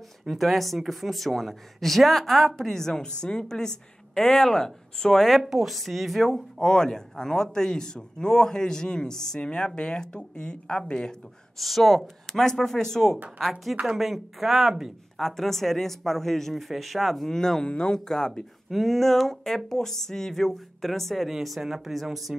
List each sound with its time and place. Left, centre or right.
0.3 s speech: centre
5.4 s speech: centre
11.6 s speech: centre
18.7 s speech: centre